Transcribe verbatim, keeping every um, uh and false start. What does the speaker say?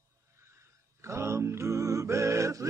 Come to Bethlehem.